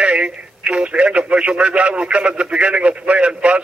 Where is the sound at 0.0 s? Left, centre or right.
Right.